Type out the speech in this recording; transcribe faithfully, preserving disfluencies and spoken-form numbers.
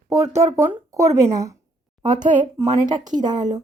প্রত্যর্পণ করবে না। অতএব মানেটা কী দাঁড়ালো?